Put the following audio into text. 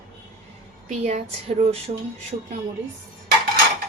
পেঁয়াজ, রসুন, শুকনো মরিচ।